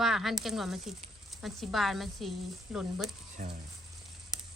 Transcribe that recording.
ว่าหั่นจังหน่อยมันสิบานมันสิหล่นเบิด ใช่